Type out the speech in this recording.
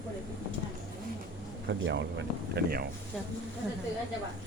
ข้าวเหนียวหรือเปล่าเนี่ยข้าวเหนียว จ้ะ